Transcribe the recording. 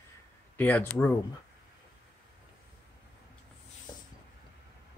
Dad's room.